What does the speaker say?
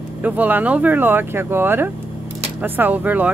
Eu vou lá no overlock agora, passar o overlock.